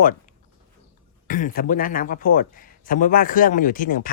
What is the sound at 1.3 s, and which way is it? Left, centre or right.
Speech, left.